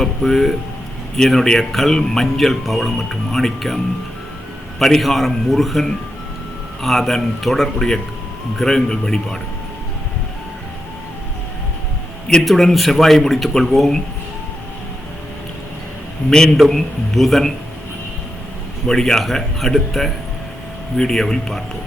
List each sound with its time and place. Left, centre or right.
0.0 s speech: centre
4.8 s speech: centre
12.5 s speech: centre
16.6 s speech: centre
18.9 s speech: centre